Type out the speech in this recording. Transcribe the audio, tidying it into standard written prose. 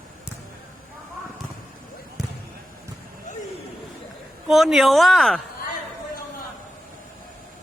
โกเหนียวว่ะ